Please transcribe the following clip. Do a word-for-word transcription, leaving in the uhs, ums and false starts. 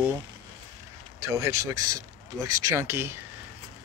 Tow hitch looks looks chunky.